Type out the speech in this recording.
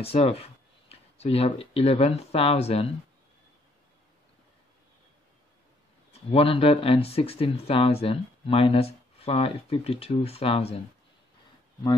Myself. So you have 11,000, 116,000 minus 552,000.